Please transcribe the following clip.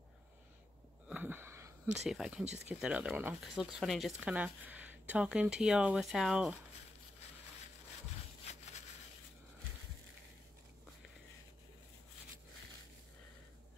Let's see if I can just get that other one off, because it looks funny just kind of talking to y'all without.